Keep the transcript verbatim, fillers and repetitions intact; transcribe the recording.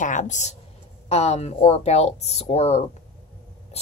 Tabs, um, or belts or